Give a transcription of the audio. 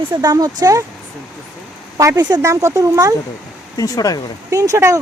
পিসের দাম হচ্ছে, পার পিসের দাম কত রুমাল? 300 টাকা করে। 300 টাকা।